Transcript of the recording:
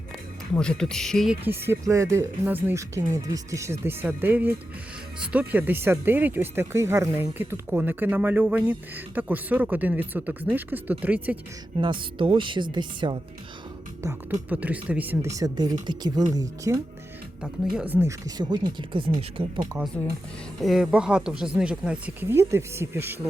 Може, тут ще якісь є пледи на знижки? Ні, 269, 159, ось такий гарненький. Тут коники намальовані. Також 41% знижки, 130 на 160. Так, тут по 389 такі великі. Так, ну я знижки, сьогодні тільки знижки показую. Багато вже знижок на ці квіти всі пішло.